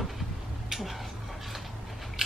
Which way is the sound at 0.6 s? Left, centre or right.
Centre.